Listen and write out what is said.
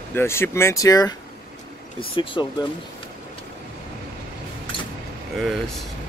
The shipment here is 6 of them. Yes.